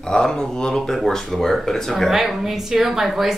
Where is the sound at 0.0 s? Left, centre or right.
Centre.